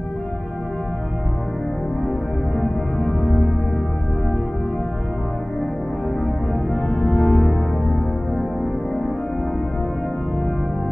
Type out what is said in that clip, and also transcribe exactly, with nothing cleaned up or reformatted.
(no speech)